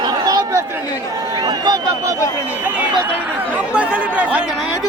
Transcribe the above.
தப்பா பேசுற நீ, ரொம்ப தப்பா பேசுற நீ. ரொம்ப செலிப்ரேஷன். நான் எது?